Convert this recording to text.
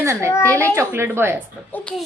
नाही, ते लय चॉकलेट बॉय असतात.